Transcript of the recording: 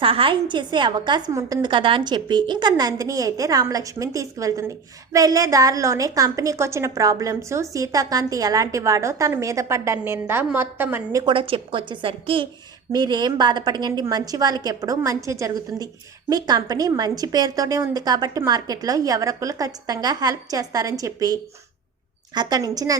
సహాయం చేసే అవకాశం ఉంటుంది కదా అని చెప్పి ఇంకా నందిని అయితే రామలక్ష్మిని తీసుకువెళ్తుంది. వెళ్ళే దారిలోనే కంపెనీకి వచ్చిన ప్రాబ్లమ్స్, సీతాకాంత్ ఎలాంటి వాడో, తన మీద పడ్డ నింద మొత్తం అన్నీ కూడా చెప్పుకొచ్చేసరికి మీరేం బాధపడకండి, మంచి వాళ్ళకి ఎప్పుడు మంచి జరుగుతుంది, మీ కంపెనీ మంచి పేరుతోనే ఉంది కాబట్టి మార్కెట్లో ఎవరొకరు ఖచ్చితంగా హెల్ప్ చేస్తారని చెప్పి అక్కడి నుంచి.